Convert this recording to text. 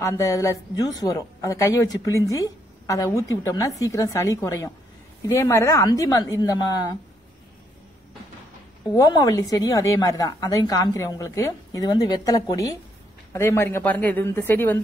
அந்த இதுல ஜூஸ் வரும். அதை கையை வச்சு பிழிஞ்சி அதை ஊத்தி விட்டோம்னா சீக்கிரம் சளி குறையும். இதே மாதிரிதான் இந்த ஓமவல்லி செடியும் அதே மாதிரிதான். அதையும் காமிக்கிறேன் உங்களுக்கு. இது வந்து வெத்தலை கொடி. அதே மாதிரி இங்க பாருங்க, இது இந்த செடி வந்து.